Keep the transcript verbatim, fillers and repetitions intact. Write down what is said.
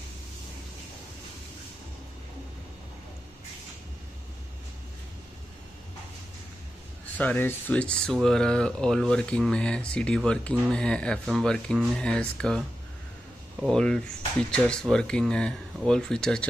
सारे स्विच वगैरह all working में है, सीडी वर्किंग में है, एफएम वर्किंग में है, इसका all features working है, ऑल फीचर्स।